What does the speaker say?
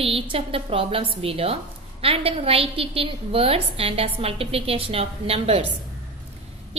Each of the problems below and then write it in words and as multiplication of numbers.